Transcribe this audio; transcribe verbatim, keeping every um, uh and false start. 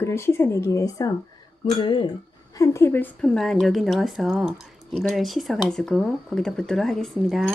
이거를 씻어내기 위해서 물을 한 테이블스푼만 여기 넣어서 이걸 씻어 가지고 거기다 붓도록 하겠습니다.